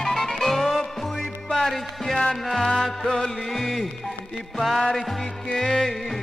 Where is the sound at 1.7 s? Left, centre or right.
Centre.